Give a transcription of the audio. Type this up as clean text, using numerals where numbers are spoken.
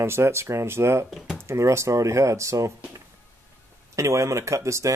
Scrounge that, scrounge that, and the rest I already had. So anyway, I'm going to cut this down.